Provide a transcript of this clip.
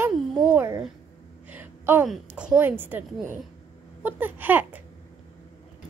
Have more coins than me. What the heck?